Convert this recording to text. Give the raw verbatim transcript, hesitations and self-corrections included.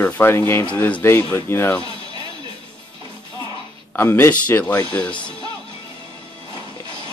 Fighting game to this date, but you know, I miss shit like this.